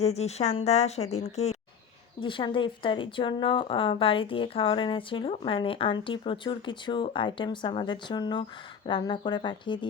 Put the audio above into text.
যে জিশান্দা সেদিনকে জিশান্দা ইফতারির জন্য বাড়ি দিয়ে খাবার এনেছিল, মানে আন্টি প্রচুর কিছু আইটেমস আমাদের জন্য রান্না করে পাঠিয়ে দিয়ে।